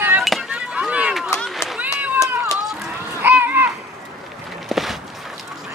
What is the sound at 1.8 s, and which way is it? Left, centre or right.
Cat, right.